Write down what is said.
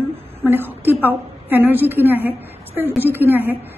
মানে শক্তি পাওঁ, এনাৰ্জিখিনি আহে।